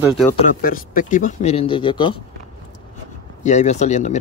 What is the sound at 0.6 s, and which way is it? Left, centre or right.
Speech, left.